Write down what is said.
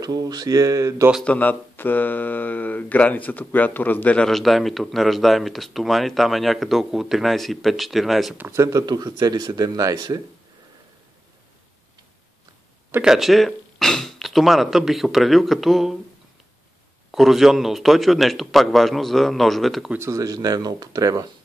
Си е доста над границата, която разделя ръждаемите от неръждаемите стомани. Там е някъде около 13,5-14%, тук са цели 17%. Така че стоманата бих определил като корозионно устойчива, нещо пак важно за ножовете, които са за ежедневна употреба.